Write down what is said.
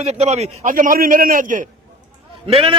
দেখতে পাবি। আজকে মারবি, মেরে নে, আজকে মেরে নে।